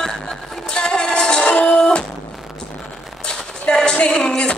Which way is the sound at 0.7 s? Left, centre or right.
Left.